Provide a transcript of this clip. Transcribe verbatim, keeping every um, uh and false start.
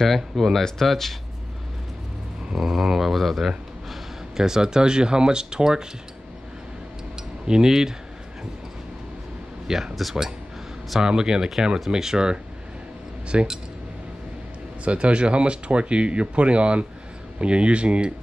Okay, real nice touch. I don't know what was out there. Okay, so it tells you how much torque you need. Yeah, this way. Sorry, I'm looking at the camera to make sure. See? So it tells you how much torque you, you're putting on when you're using.